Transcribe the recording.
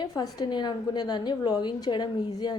First నేను అనుకునేదాన్ని vlogging చేయడం ఈజీ.